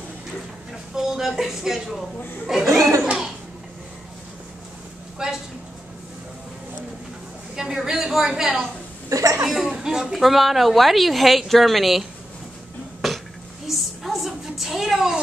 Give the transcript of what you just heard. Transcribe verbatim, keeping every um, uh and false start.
I'm gonna fold up the schedule. Question. It's gonna be a really boring panel. You. Romano, why do you hate Germany? He smells of potatoes.